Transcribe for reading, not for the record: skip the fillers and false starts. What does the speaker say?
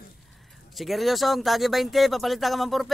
Sigarilyo song, tagi 20, papalita ka man.